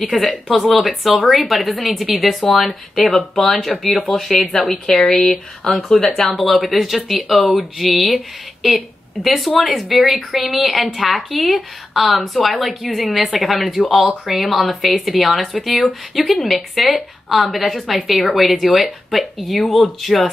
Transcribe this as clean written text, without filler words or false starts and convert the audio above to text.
Because it pulls a little bit silvery, but it doesn't need to be this one. They have a bunch of beautiful shades that we carry. I'll include that down below, but this is just the OG. This one is very creamy and tacky, so I like using this, like if I'm gonna do all cream on the face, to be honest with you. You can mix it, but that's just my favorite way to do it. But you will just